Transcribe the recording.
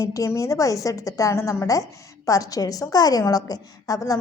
ATMൽ നിന്ന് പൈസ എടുത്തിട്ടാണ് നമ്മുടെ പർച്ചേസും കാര്യങ്ങളൊക്കെ. അപ്പം.